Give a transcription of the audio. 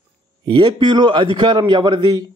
ఏపీలో అధికారం ఎవరిది?